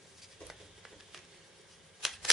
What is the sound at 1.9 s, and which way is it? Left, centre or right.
Scissors, centre.